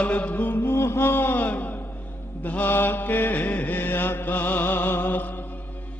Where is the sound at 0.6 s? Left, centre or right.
Left.